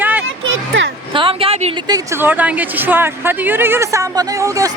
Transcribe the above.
Gel. Tamam gel birlikte gideceğiz. Oradan geçiş var. Hadi yürü yürü, sen bana yol göster.